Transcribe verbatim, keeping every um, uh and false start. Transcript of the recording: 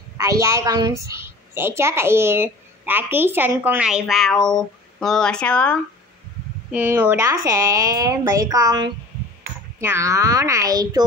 Vài giây con sẽ chết, tại vì đã ký sinh con này vào người, và sau đó người đó sẽ bị con nhỏ này.